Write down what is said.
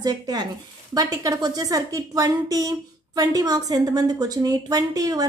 సబ్జెక్టే అని. బట్ ఇక్కడికి వచ్చేసరికి 20 మార్క్స్ ఎంతమందికి వచ్చినాయి, 21.